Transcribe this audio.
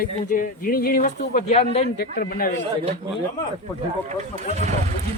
આપ્યું છે. ઝીણી ઝીણી વસ્તુ ઉપર ધ્યાન દઈને ટ્રેક્ટર બનાવેલું છે કંપનીએ.